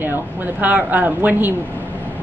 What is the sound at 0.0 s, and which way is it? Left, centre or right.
Speech, right.